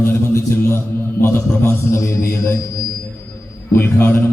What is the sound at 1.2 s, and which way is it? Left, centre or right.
Speech, left.